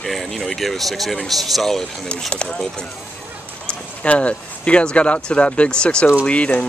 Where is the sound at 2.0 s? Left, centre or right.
Left.